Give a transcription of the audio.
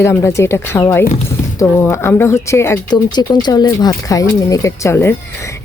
আমরা যেটা খাওয়াই, তো আমরা হচ্ছে একদম চিকন চাউলের ভাত খাই, মিনিকেট চাউলের।